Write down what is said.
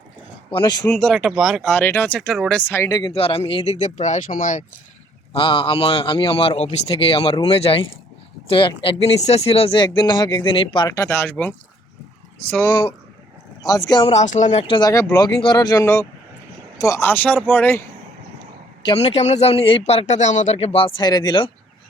অনেক সুন্দর একটা পার্ক। আর এটা হচ্ছে একটা রোডের সাইডে কিন্তু। আর আমি এই দিক দিয়ে প্রায় সময় আমি আমার অফিস থেকে আমার রুমে যাই। তো একদিন ইচ্ছা ছিল যে একদিন না হোক একদিন এই পার্কটাতে আসবো। সো আজকে আমরা আসলাম একটা জায়গায় ব্লগিং করার জন্য। তো আসার পরে কেমনে কেমনে জানি এই পার্কটাতে আমাদেরকে বাস ছাইড়ে দিল।